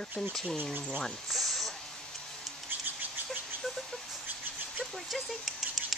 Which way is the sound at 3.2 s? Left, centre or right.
Centre.